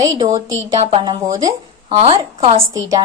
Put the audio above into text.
By dow theta பண்ணும்போது R cos theta.